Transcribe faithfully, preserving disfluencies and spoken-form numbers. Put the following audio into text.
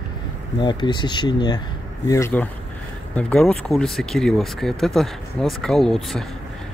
На пересечение между Новгородской улицей и Кирилловской. Вот это у нас колодцы.